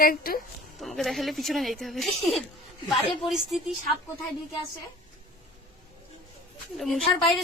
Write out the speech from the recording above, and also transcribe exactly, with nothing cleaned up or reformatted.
একটু। তোমাকে দেখালে পিছনে যাইতে হবে। বাজে পরিস্থিতি, সাপ কোথায় ঢুকে আসে তার বাইরে।